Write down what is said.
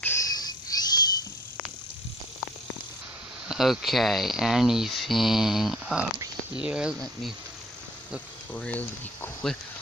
Okay, anything up here? Let me look really quick.